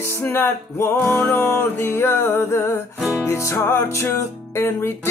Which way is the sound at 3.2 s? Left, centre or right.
Left.